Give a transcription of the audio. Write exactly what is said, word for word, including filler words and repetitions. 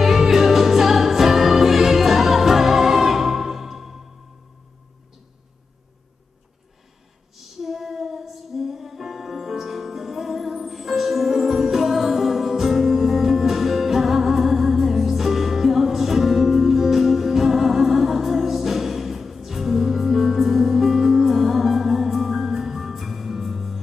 You. So don't be afraid. Just let them show your true colors, your true colors, true heart.